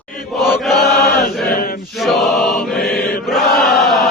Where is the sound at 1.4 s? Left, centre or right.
Left.